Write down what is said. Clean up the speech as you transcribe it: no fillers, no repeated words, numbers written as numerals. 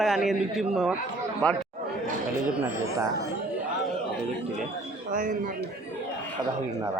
కానీ ఎందుకు బాగా ఎట్లా చెప్పినారు జత? ఎంత చెప్తిరే? 15.5.